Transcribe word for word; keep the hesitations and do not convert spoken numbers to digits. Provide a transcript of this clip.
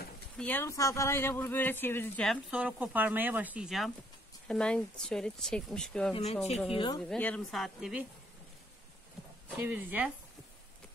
Yarım saat arayla bunu böyle çevireceğim. Sonra koparmaya başlayacağım. Hemen şöyle çekmiş görmüş Hemen çekiyor. olduğunuz gibi. Yarım saatte bir çevireceğiz.